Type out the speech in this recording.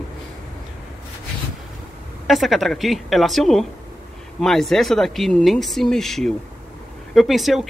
Essa catraca aqui, ela acionou. Mas essa daqui nem se mexeu. Eu pensei o